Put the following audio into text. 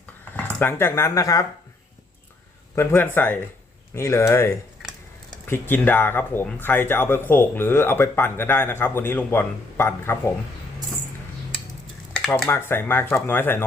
หลังจากนั้นนะครับ เพื่อนๆใส่นี่เลย พริกจินดาครับผมใครจะเอาไปโขกหรือเอาไปปั่นก็ได้นะครับ วันนี้ลุงบอลปั่นครับผม ชอบมากใส่มากชอบน้อยใส่น้อย